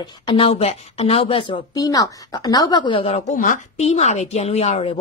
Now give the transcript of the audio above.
အနောက်ဘက်အနောက်ဘက်ဆိုတော့ပြီးနောက်အနောက်ဘက်ကိုရောက်တော့ကို့မှာပြီးမှပဲပြန်လို့ရတော့တယ်။